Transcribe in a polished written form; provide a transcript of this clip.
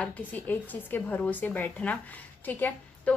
किसी एक चीज़ के भरोसे बैठना, ठीक है। तो।